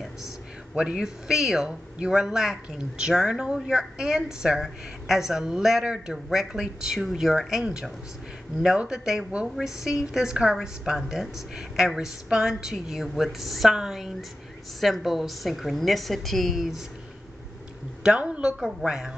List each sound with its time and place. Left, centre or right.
0.7 s a woman's voice: centre
8.6 s a woman's voice: centre
18.0 s a woman's voice: centre
18.6 s a woman's voice: centre